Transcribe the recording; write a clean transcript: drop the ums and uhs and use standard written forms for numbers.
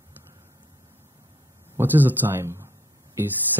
What is the time? Is